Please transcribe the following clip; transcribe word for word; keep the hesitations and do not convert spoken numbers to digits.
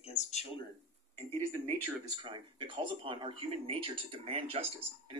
Against children. And it is the nature of this crime that calls upon our human nature to demand justice. And